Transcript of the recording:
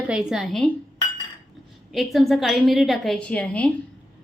टाकायचं आहे. 1 चमचा काळी मिरी टाकायची आहे.